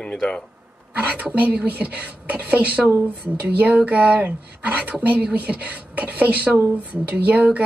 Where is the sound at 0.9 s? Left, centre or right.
Right.